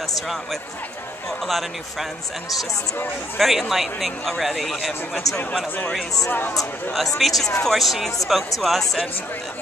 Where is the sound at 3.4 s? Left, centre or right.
Centre.